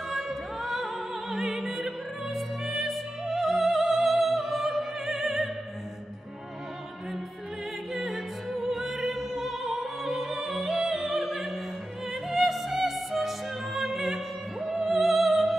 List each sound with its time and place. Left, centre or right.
0.1 s opera: centre
7.9 s opera: centre
12.1 s music: centre